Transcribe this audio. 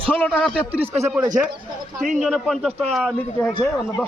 16 টাকা 33 পয়সা পড়েছে। তিনজনে 50 টাকা নিতে চেয়েছে, মানে 10।